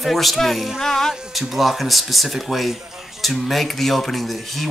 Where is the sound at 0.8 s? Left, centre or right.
Centre.